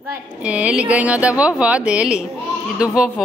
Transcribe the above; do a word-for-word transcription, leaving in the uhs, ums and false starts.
Ele ganhou da vovó dele e do vovô.